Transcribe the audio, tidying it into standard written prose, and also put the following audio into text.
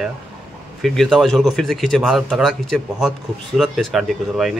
फिर गिरता हुआ झोल को फिर से खींचे बाहर, तगड़ा खींचे, बहुत खूबसूरत पेच काट दिया कुशल भाई ने।